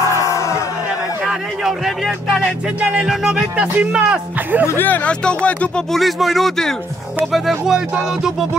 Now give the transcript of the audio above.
Reventar ellos, reviéntale, enséñale los 90 sin más. Muy bien, ha estado guay tu populismo inútil. Tope de guay todo tu populismo.